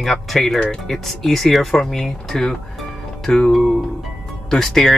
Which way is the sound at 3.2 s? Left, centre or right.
Centre.